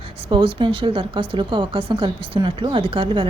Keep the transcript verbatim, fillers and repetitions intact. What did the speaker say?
Spouse pension దరఖాస్తులకు అవకాశం కల్పిస్తున్నట్లు అధికారులు వెల్లడించారు.